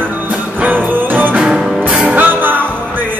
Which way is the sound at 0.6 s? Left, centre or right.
Right.